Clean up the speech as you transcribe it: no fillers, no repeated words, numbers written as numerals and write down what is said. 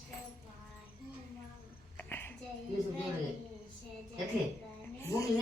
ಎಟ್ಲಿ. ಭೂಮಿ.